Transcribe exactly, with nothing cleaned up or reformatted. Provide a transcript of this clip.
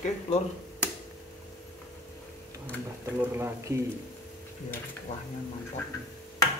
Oke, lur, tambah telur lagi biar kuahnya mantap.